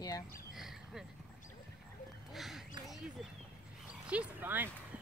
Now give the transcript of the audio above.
Yeah. She's fun.